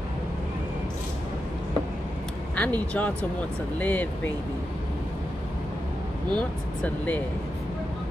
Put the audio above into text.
I need y'all to want to live, baby. Want to live.